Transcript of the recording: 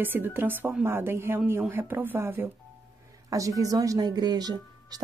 Sido transformada em reunião reprovável. As divisões na igreja.